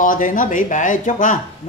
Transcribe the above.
Thì nó bị bệ chút ha.